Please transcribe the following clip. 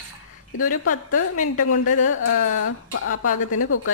ഇതൊരു 10 മിനിറ്റും കൊണ്ട് ഇത് പാകത്തിന് കുക്കായി.